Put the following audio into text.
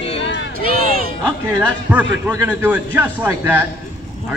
Okay, that's perfect. We're going to do it just like that.